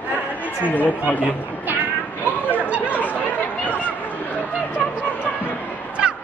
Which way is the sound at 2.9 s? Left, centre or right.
Left.